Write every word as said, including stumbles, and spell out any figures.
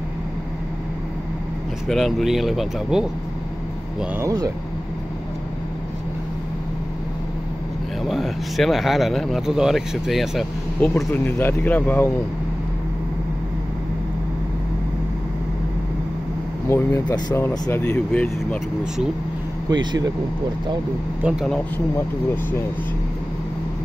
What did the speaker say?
Vai esperar a andorinha levantar voo? Vamos, é. É uma cena rara, né? Não é toda hora que você tem essa oportunidade de gravar um movimentação na cidade de Rio Verde de Mato Grosso do Sul, conhecida como Portal do Pantanal Sul Mato Grossense.